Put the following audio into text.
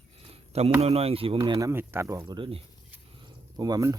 ถ้าหมูน้อยๆจังซี่ผมแนะนำให้ตัดออกโลดเด้อนี่ ผมว่ามัน